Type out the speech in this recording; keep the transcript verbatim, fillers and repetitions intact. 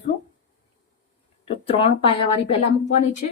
તો ત્રણ પાયાવાળી પહેલાં મૂકવાની છે.